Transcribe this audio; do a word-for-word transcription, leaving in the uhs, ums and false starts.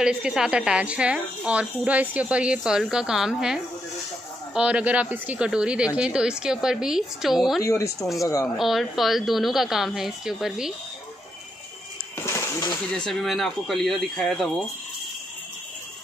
इसके साथ अटैच है और पूरा इसके ऊपर ये पर्ल का काम है। और अगर आप इसकी कटोरी देखें तो इसके ऊपर भी स्टोन और स्टोन का काम है और पर्ल दोनों का काम है इसके ऊपर भी। ये देखिए, जैसे भी मैंने आपको कलीरा दिखाया था वो।